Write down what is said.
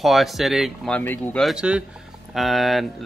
Highest setting my MIG will go to, and